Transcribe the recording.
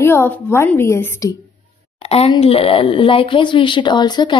Of 1 VST. And likewise, we should also